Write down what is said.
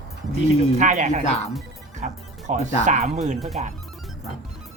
ที่ท่าใหญ่ขนาดนี้ 23 ครับ ขอ 30,000เพื่อการ สาม